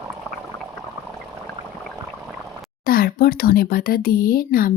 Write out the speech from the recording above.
তারপর ধনেপাতা দিয়ে নামিয়ে।